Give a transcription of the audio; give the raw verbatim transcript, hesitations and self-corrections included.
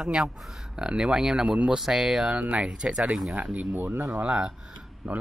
Nhau. À, nếu mà anh em là muốn mua xe này chạy gia đình chẳng hạn thì muốn nó là.